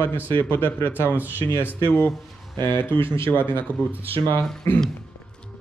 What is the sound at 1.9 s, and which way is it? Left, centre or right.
Speech, left.